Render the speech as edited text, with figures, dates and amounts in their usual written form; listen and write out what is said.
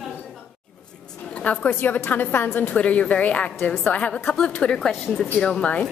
Now, of course, you have a ton of fans on Twitter. You're very active. So I have a couple of Twitter questions, if you don't mind.